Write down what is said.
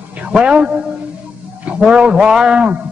Well, World War.